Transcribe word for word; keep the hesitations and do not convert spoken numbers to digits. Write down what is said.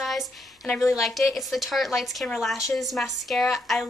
And I really liked it. It's the Tarte Lights Camera Lashes Mascara. I